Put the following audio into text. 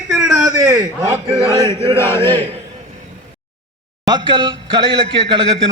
திருடாதே, வாக்குகளை திருடாதே. மக்கள் கலை இலக்கிய கழகத்தின்.